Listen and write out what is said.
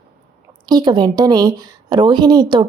ఇక వెంటనే రోహిణితో.